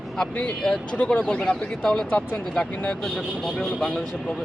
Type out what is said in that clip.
আপনি ছোট করে বলবেন, আপনি কি তাহলে চাচ্ছেন যে জাকির নায়েককে যে কোনোভাবে হলো বাংলাদেশে?